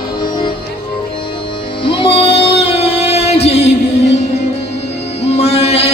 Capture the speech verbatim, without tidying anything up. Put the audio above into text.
माझी.